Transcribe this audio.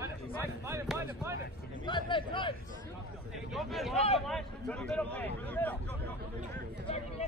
Find it, find it, find it. Go middle, go middle.